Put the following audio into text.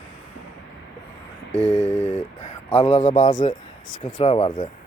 Aralarda bazı sıkıntılar vardı.